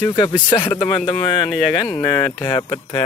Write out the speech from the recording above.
Juga besar teman-teman ya kan. Nah, dapat.